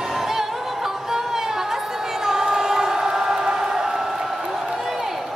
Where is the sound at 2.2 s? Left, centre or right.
Centre.